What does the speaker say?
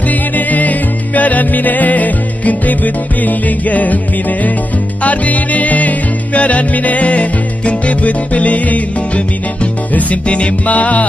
Inimioara în mine când te văd pe lângă mine. Arde inimioara în mine când te văd pe lângă mine. Îmi simt inima.